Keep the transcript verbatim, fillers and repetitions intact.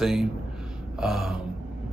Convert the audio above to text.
Team. Um,